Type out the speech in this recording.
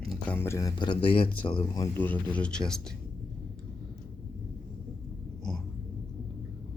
На камері не передається, але вогонь дуже-дуже чистий. О.